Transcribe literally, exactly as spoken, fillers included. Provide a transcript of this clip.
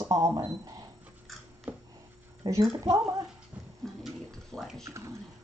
Allman. There's your diploma. I need to get the flash on.